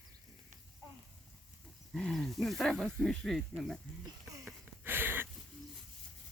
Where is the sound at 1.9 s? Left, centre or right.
Centre.